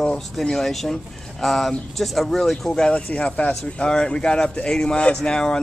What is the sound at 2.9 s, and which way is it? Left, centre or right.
Speech, left.